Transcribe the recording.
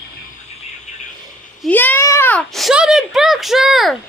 Yeah! Southern Berkshire!